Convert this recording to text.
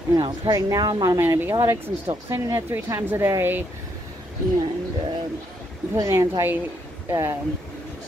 You know, cutting down on my antibiotics. I'm still cleaning it 3 times a day, and putting anti.